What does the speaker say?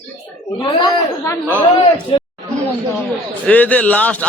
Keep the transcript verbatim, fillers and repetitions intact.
এই যে লাস্ট।